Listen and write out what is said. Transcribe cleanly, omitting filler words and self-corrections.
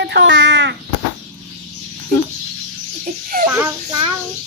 โทรมา Tao.